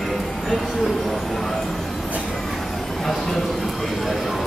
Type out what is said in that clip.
体調を忘れます。足をついてください。